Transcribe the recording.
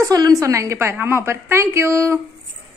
சொல்லுன்னு சொன்னேன். இங்க பாரு, அம்மா பாரு. Thank you.